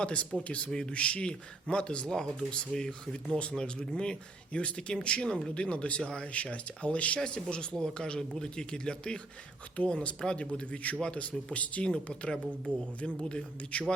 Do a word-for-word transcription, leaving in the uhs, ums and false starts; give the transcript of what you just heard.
Мати спокій в своїй душі, мати злагоду в своїх відносинах з людьми. І ось таким чином людина досягає щастя. Але щастя, Боже Слово каже, буде тільки для тих, хто насправді буде відчувати свою постійну потребу в Богу. Він буде відчувати.